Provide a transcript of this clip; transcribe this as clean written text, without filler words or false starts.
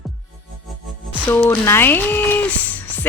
So nice.